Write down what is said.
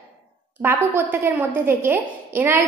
বাপু প্রত্যেকের মধ্যে থেকে এনার্জি।